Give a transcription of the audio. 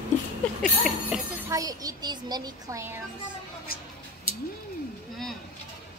This is how you eat these mini clams.